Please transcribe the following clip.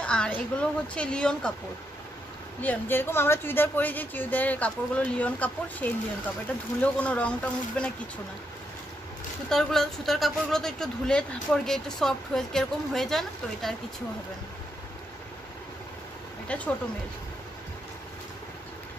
আর এগুলো হচ্ছে লিওন কাপড়, লিওন যেরকম আমরা চুড়িদার পরি, যে চুড়িদারের কাপড়গুলো লিওন কাপড়, সেই লিওন কাপড়। এটা ধুলেও কোনো রং টং উঠবে না, কিছু না। সুতার কাপড়গুলো তো একটু ধুলে তারপর গিয়ে একটু সফট হয়ে কীরকম হয়ে যায় না, তো এটা আর কিছু হবে না। এটা ছোটো মেয়ের।